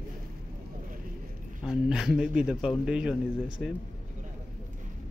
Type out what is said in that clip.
And maybe the foundation is the same.